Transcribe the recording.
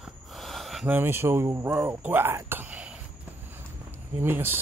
Let me show you real quick. Give me a